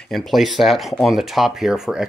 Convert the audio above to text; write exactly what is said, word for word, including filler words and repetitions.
and place that on the top here for